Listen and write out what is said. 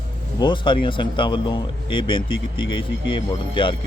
بہت ساریاں سنگتاں ولوں ایہہ بینتی کیتی گئی سی کہ ایہہ ماڈل تیار۔